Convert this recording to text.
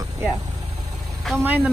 Yeah. Don't mind the